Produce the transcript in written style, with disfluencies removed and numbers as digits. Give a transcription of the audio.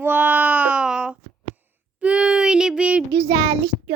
Wow. Böyle bir güzellik.